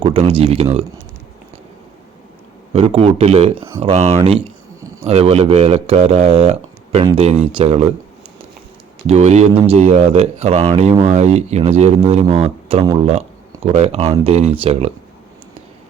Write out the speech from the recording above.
കൂട്ടങ്ങൾ ജീവിക്കുന്നത്. ഒരു കൂട്ടിൽ റാണി, അതേപോലെ വേലക്കാരായ പെൺതേനീച്ചകൾ, ജോലിയൊന്നും ചെയ്യാതെ റാണിയുമായി ഇണചേരുന്നതിന് മാത്രമുള്ള കുറേ ആൺതേനീച്ചകൾ.